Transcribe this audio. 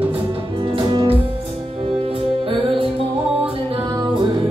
Early morning hours.